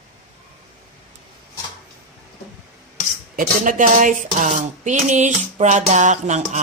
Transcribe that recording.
Ito na guys, ang finished product ng